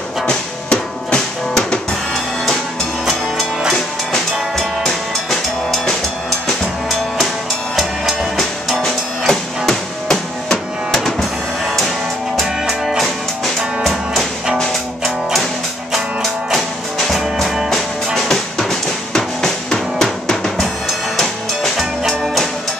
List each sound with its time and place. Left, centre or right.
0.3 s music: centre
3.7 s drum: centre
7.7 s music: centre
12.4 s music: centre
17.1 s music: centre
17.6 s drum: centre
21.7 s music: centre